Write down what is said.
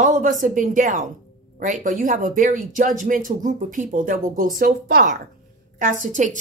All of us have been down, right? But you have a very judgmental group of people that will go so far as to take